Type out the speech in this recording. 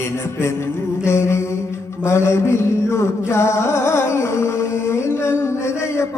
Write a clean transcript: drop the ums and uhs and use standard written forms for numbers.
ನೆನಪೆಂದರೆ ಮಳೆಬಿಲ್ಲು ಛಾಯೆ ನನ್ನೆದೆಯ.